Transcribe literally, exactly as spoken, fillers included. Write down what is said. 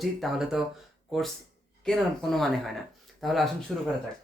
তাহলে তো কোর্স কেনার কোনো মানে হয় না। তাহলে আসুন শুরু করা যাক।